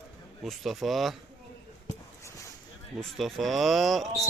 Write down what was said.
Mustafa. Mustafa.